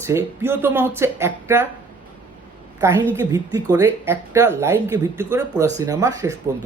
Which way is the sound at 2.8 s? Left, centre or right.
Centre.